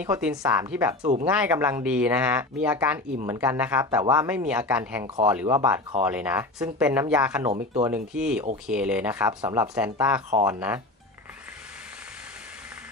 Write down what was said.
นิโคติน 3 ที่แบบสูบง่ายกำลังดีนะฮะ มีอาการอิ่มเหมือนกันนะครับ แต่ว่าไม่มีอาการแทงคอหรือว่าบาดคอเลยนะ ซึ่งเป็นน้ำยาขนมอีกตัวหนึ่งที่โอเคเลยนะครับสำหรับซานต้าคลอนนะ